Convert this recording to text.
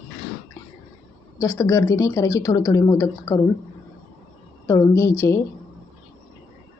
जास्त गर्दी नाही करायची, थोडे थोडे मोदक करून तळून घ्यायचे.